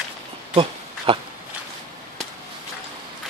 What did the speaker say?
Oh, ha.